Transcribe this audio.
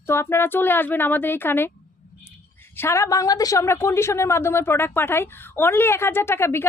তো আপনারা চলে আসবেন আমাদের এখানে। সারা বাংলাদেশে আমরা কন্ডিশনের মাধ্যমে প্রোডাক্ট পাঠাই। অনলি 1000 টাকা বিকাশ।